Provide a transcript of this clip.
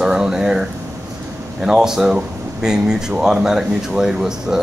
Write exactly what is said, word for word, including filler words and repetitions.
Our own air, and also being mutual, automatic mutual aid with uh,